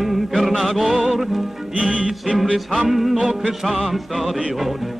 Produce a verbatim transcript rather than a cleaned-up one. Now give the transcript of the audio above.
Tankarna går i Simrishamn och Kristianstad i år.